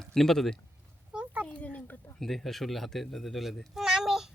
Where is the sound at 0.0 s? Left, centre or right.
Centre.